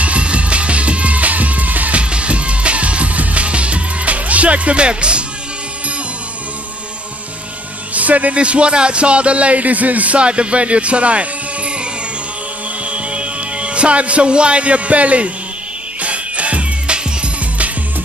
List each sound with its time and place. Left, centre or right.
0.0 s music: right
2.0 s music: right
7.9 s speech: right
12.8 s music: right